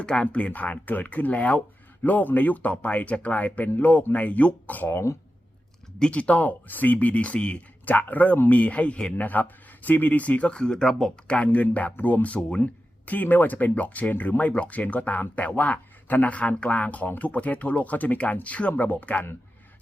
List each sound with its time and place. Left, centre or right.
0.0 s speech: left
4.9 s speech: left
6.0 s speech: left
7.9 s speech: left
9.1 s speech: left
10.5 s speech: centre
11.4 s speech: left